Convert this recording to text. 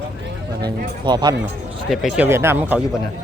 มันพ่อพันธุ์เนาะ สิได้ไปเที่ยวเวียดนามของเขาอยู่บ่นะ